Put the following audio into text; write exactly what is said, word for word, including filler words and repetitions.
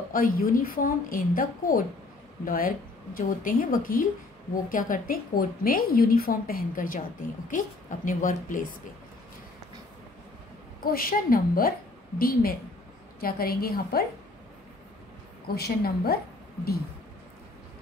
A uniform in the court. Lawyer जो होते हैं, वकील, वो क्या करते हैं, कोर्ट में यूनिफॉर्म पहनकर जाते हैं, ओके, अपने वर्क प्लेस पे। Question number D में क्या करेंगे यहाँ पर, question number D.